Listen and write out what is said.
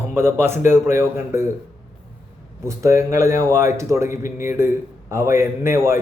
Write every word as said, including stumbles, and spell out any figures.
മുഹമ്മദ് അബ്ബാസിന്റെ ഒരു പ്രയോഗമുണ്ട്, പുസ്തകങ്ങളെ ഞാൻ വായിച്ചു തുടങ്ങി, പിന്നീട് അവ എന്നെ വായിച്ചു.